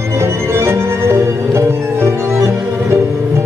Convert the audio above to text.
(no speech)